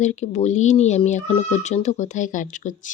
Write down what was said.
বলিনি আমি এখনও পর্যন্ত কোথায় কাজ করছি।